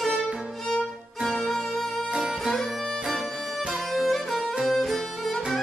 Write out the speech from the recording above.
(no speech)